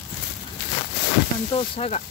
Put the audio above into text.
Están todos acá.